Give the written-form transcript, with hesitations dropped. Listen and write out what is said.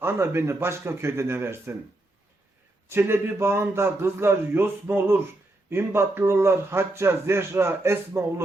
Ana beni başka köyde ne versin? Çelebi bağında kızlar yosma olur. İmbatlılar Hacca, Zehra, Esma olur.